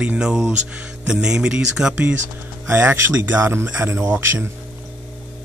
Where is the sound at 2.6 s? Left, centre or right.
Right.